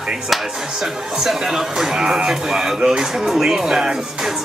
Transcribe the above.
King size. I set that up for you perfectly. Wow. Though he's gonna lean back.